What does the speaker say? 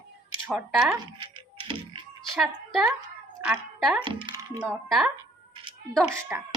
6টা, 7টা, 8টা, 9টা, 10টা।